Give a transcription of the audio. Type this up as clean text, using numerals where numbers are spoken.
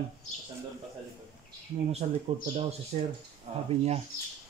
Tapos andun pa sa likod. May nasa likod pa daw si sir. Sabi niya.